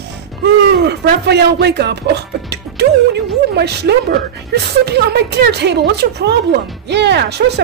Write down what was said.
Raphael, wake up. Oh, dude, you ruined my slumber. You're sleeping on my dinner table. What's your problem? Yeah, show some.